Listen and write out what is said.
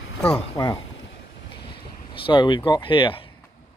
Oh wow. So we've got here.